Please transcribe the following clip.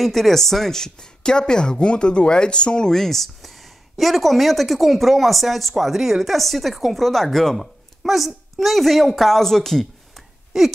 Interessante, que é a pergunta do Edson Luiz. E ele comenta que comprou uma serra de esquadria, ele até cita que comprou da Gama, mas nem vem ao caso aqui. E